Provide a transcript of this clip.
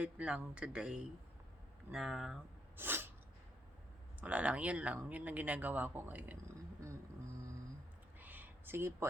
Lang today na wala lang, yun lang. Yun ang ginagawa ko ngayon. Sige po.